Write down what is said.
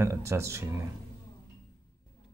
Adjust thin a ni.